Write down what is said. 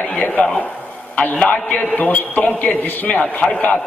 ये कर रहा हूं, अल्लाह के दोस्तों के जिस्म अतहर का।